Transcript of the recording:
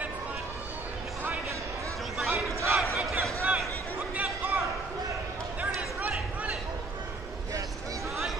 Get behind him. Behind him. Drive, right there, drive. Hook that arm. There it is. Run it, run it. Yes.